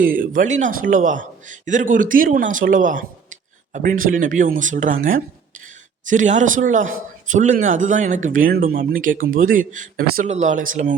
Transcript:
வழி நான் சொல்லவா, இதற்கு ஒரு தீர்வு நான் சொல்லவா அப்படின்னு சொல்லி நபி அவங்க சொல்கிறாங்க. சரி, யாரை சொல்லலாம் சொல்லுங்கள், அதுதான் எனக்கு வேண்டும் அப்படின்னு கேட்கும்போது நபி ஸல்லல்லாஹு அலைஹி வஸல்லம்.